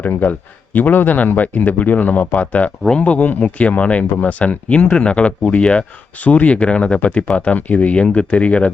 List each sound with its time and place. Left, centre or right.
0.2 s speech: left